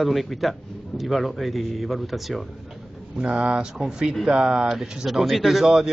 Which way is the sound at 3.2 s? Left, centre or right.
Right.